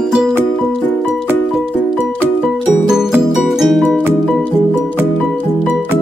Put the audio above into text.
(no speech)